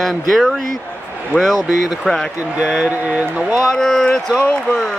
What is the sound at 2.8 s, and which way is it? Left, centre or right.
Speech, right.